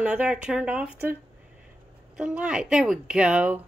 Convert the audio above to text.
Another, I turned off the light. There we go.